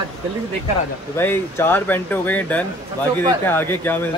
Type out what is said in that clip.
जल्दी से देख कर आ जा। तो भाई 4 पेंटें हो गई हैं डन, बाकी देखते हैं आगे क्या मिलता।